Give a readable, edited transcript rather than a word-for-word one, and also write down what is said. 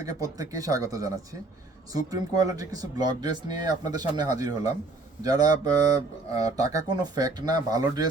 থেকে প্রত্যেককেই স্বাগত জানাচ্ছি। সুপ্রিম কোয়ালিটির কিছু ব্লক ড্রেস নিয়ে আপনাদের সামনে হাজির হলাম। যারা টাকা কোনো ফ্যাক্ট না, ভালো ড্রেস।